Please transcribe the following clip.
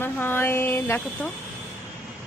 হয় দেখো তো।